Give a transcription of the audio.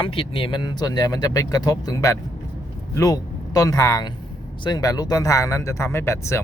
ำผิดนี่มันส่วนใหญ่มันจะไปกระทบถึงแบต ลูกต้นทาง ซึ่งแบตลูกต้นทางนั้นจะทำให้แบตเสื่อม